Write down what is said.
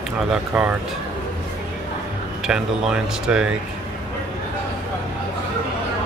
A la carte. Tenderloin steak.